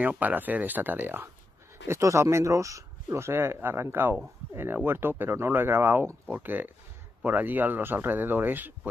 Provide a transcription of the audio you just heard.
Para hacer esta tarea. Estos almendros los he arrancado en el huerto, pero no lo he grabado porque por allí a los alrededores.